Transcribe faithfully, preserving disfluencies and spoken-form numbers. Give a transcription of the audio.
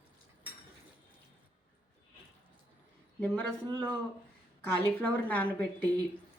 నిమ్మరసంలో cauliflower నానబెట్టి.